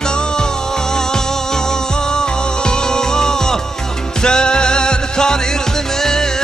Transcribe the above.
Seni tanırdım.